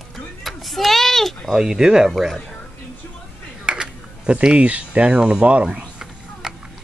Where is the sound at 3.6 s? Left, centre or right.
Centre.